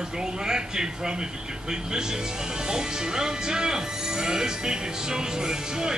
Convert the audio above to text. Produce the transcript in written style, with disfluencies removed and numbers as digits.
Gold where that came from if you complete missions for the folks around town. This beacon shows what a joy.